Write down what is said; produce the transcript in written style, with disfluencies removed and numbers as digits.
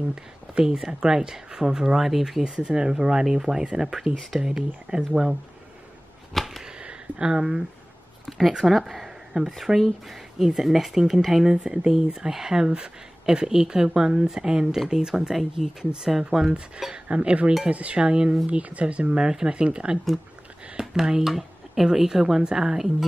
These are great for a variety of uses in a variety of ways and are pretty sturdy as well. Next one up, number 3, is nesting containers. These I have Ever Eco ones, and these ones are U-Konserve ones. Ever Eco's Australian, U-Konserve is American. I think my Ever Eco ones are in